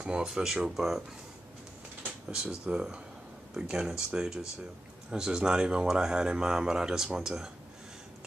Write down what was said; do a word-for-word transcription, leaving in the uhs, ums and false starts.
More official, but this is the beginning stages here. This is not even what I had in mind, but I just want to.